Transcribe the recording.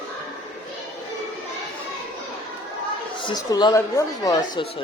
Siz kullanabiliyor musunuz bu asansörü?